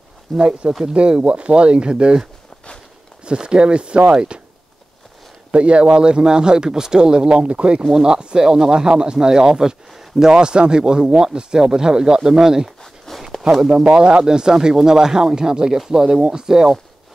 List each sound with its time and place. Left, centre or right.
0.4 s speech: right
3.3 s speech: right
5.5 s speech: right; by 10.3 s centre
10.3 s speech: right
12.8 s a sound: centre
13.4 s speech: centre
13.8 s speech: right